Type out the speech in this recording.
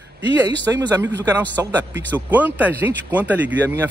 E é isso aí, meus amigos do canal Sauda Pixel. Quanta gente, quanta alegria. Minha